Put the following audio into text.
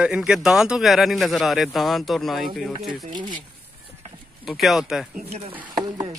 इनके दांत वगैरह नहीं नजर आ रहे, दांत और ना ही कोई और चीज। तो क्या होता है?